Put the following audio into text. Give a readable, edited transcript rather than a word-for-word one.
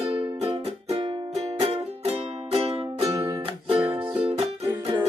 Jesus is Lord.